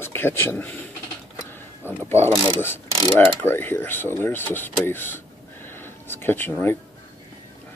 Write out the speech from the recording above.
It's catching on the bottom of this rack right here. So there's the space. It's catching right.